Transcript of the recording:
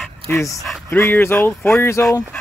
He's 3 years old, 4 years old.